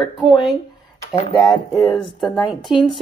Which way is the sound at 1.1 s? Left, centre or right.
Centre.